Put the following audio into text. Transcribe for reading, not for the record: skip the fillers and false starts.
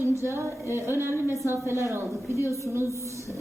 Boyunca önemli mesafeler aldık. Biliyorsunuz.